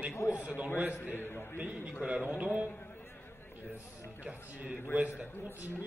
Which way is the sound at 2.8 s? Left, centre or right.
Left.